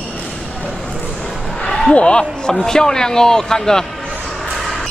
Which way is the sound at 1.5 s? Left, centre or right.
Centre.